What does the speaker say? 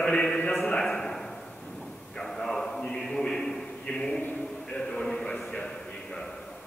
Для знати. Скандал неминуем, ему этого не простят никогда.